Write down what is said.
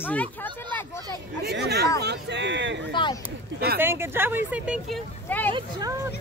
I counted my goals. I scored 5. 5. They're saying good job. When you say thank you. Good job.